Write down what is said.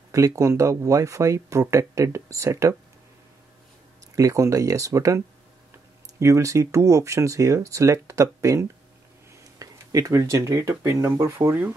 Click on the Wi-Fi protected setup. Click on the yes button. You will see two options here. Select the PIN. It will generate a PIN number for you.